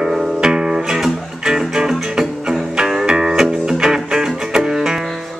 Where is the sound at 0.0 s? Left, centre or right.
Centre.